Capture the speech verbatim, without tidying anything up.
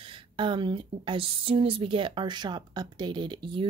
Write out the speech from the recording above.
Um, as soon as we get our shop updated, you